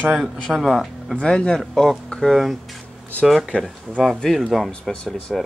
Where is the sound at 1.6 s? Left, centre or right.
Centre.